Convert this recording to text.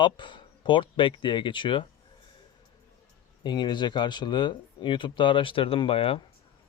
Up, port, back diye geçiyor. İngilizce karşılığı. YouTube'da araştırdım bayağı.